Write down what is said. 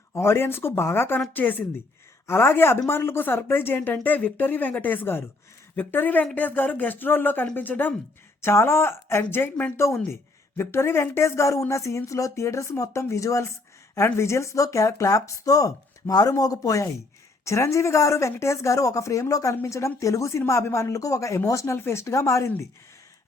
ఆడియన్స్కు బాగా కనెక్ట్ చేసింది. అలాగే అభిమానులకు సర్ప్రైజ్ ఏంటంటే విక్టరీ వెంకటేష్ గారు. విక్టరీ వెంకటేష్ గారు గెస్ట్ రోల్లో కనిపించడం చాలా ఎగ్జైట్మెంట్తో ఉంది. విక్టరీ వెంకటేష్ గారు ఉన్న సీన్స్లో థియేటర్స్ మొత్తం విజువల్స్ అండ్ విజిల్స్తో, క్లాప్స్తో మారుమోగిపోయాయి. చిరంజీవి గారు, వెంకటేష్ గారు ఒక ఫ్రేమ్లో కనిపించడం తెలుగు సినిమా అభిమానులకు ఒక ఎమోషనల్ ఫెస్ట్గా మారింది.